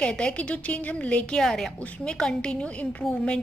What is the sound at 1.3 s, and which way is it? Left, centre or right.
A woman's voice, centre.